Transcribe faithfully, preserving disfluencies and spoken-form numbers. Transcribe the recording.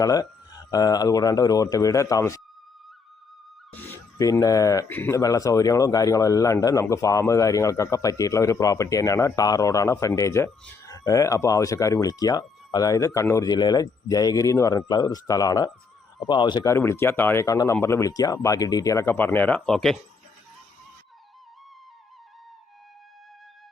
അതുകൂടാണ്ട് ഒരു ഓട്ട് വീട് താമസ പിന്നെ വെള്ള സൗകര്യങ്ങളും കാര്യങ്ങളും എല്ലാം ഉണ്ട്. നമുക്ക് ഫാം കാര്യങ്ങൾക്കൊക്കെ പറ്റിയിട്ടുള്ള ഒരു പ്രോപ്പർട്ടി തന്നെയാണ്. ടാർ റോഡാണ് ഫ്രണ്ടേജ്. അപ്പോൾ ആവശ്യക്കാർ വിളിക്കുക. അതായത് കണ്ണൂർ ജില്ലയിലെ ജയഗിരി എന്ന് പറഞ്ഞിട്ടുള്ള ഒരു സ്ഥലമാണ്. അപ്പോൾ ആവശ്യക്കാർ വിളിക്കുക, താഴെ കാണുന്ന നമ്പറിൽ വിളിക്കുക. ബാക്കി ഡീറ്റെയിലൊക്കെ പറഞ്ഞുതരാം. ഓക്കെ.